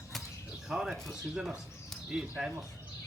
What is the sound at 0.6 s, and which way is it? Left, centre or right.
Speech, centre.